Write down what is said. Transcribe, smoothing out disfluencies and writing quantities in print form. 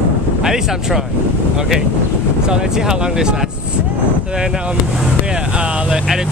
At least I'm trying, okay? So let's see how long this lasts. So then, yeah, I'll edit.